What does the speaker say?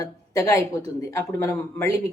మెత్తగా అయిపోతుంది. అప్పుడు మనం మళ్ళీ.